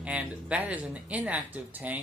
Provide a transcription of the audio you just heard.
And that is an inactive tank.